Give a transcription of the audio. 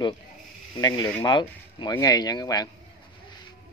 Được năng lượng mới mỗi ngày nha các bạn.